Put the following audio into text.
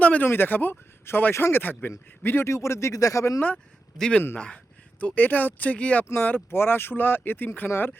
দামে জমি দেখাবো, সবাই সঙ্গে থাকবেন। ভিডিওটি উপরের দিক দেখাবেন না, দিবেন না। তো এটা হচ্ছে কি আপনার বরাশুলা এতিমখানার।